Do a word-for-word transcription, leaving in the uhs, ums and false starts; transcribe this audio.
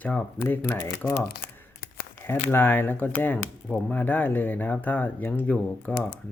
ชอบเลขไหนก็ add ไลน์แล้วก็แจ้งผมมาได้เลยนะครับ ถ้ายังอยู่ก็